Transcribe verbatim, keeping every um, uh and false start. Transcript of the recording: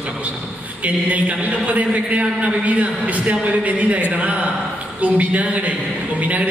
Otra cosa. Que en el camino puedes recrear una bebida, este agua de medida de Granada, con vinagre, con vinagre.